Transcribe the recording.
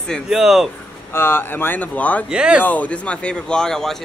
Yo. Am I in the vlog? Yes. Yo, this is my favorite vlog. I watch it.